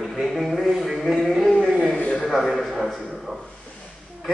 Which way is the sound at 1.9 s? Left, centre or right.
Left.